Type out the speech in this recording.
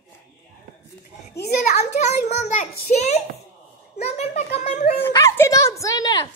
You said I'm telling Mom that she's not gonna pack up my room. I did not say that.